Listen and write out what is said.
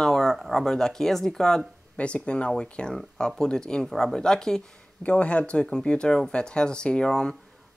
Our Rubber Ducky SD card. Basically now we can put it in the Rubber Ducky. Go ahead to a computer that has a cdrom.